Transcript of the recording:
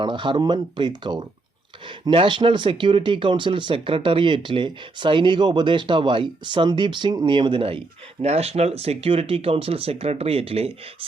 Harmanpreet Kaur. National security council സെക്രട്ടേറിയറ്റിലെ സൈനിക ഉപദേഷ്ടാവായി Sandeep Singh നിയമിതനായി. National security council സെക്രട്ടേറിയറ്റിലെ